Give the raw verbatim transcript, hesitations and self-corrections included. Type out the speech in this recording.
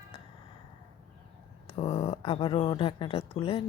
তো আবারও ঢাকনাটা তুলে।